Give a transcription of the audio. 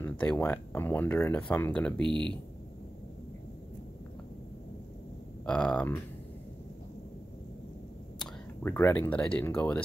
That they went. I'm wondering if I'm going to be regretting that I didn't go with a